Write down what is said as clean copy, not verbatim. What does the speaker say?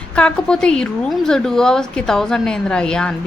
కాకపోతే ఈ రూమ్స్ 2 అవర్స్కి 1000 ఏంద్రా అయ్యా.